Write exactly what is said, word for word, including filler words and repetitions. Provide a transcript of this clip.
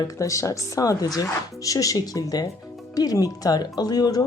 Arkadaşlar sadece şu şekilde bir miktar alıyorum.